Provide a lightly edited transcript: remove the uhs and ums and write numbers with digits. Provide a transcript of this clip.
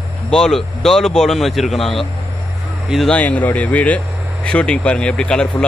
போலு டோலு போலுன்னு வச்சுருக்கோம் நாங்கள். இதுதான் எங்களுடைய வீடு. ஷூட்டிங் பாருங்கள் எப்படி கலர்ஃபுல்லாக.